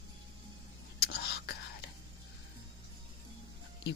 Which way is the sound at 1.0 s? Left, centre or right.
Left.